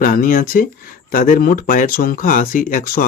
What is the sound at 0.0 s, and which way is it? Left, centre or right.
Speech, left.